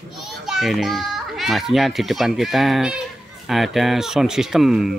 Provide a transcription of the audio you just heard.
Ini maksudnya di depan kita ada sound system.